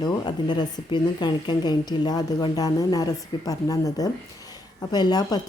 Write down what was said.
അതിന്റെ റെസിപ്പിയൊന്നും കാണിക്കാൻ കഴിഞ്ഞിട്ടില്ല. അതുകൊണ്ടാണ് ഞാൻ റെസിപ്പി പറഞ്ഞു തന്നത്. അപ്പോൾ എല്ലാ.